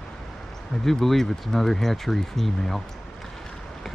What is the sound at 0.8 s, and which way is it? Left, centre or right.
Speech, centre.